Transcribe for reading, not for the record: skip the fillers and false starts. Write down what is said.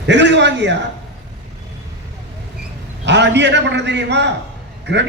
எங்களுக்கு வாங்கியா? ஆனா நீ என்ன பண்ற தெரியுமா? கிரெடிட்.